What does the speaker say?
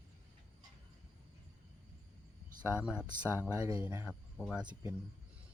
สามารถสร้างรายได้นะครับ บ่ว่าสิเป็น